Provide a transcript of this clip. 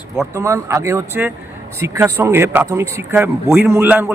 বর্তমান আগে হচ্ছে শিক্ষার সঙ্গে প্রাথমিক শিক্ষার বহির্মূল্যায়ন।